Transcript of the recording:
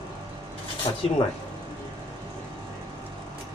ขอชิมหน่อย